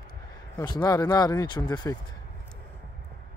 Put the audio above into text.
Nu știu, n-are niciun defect.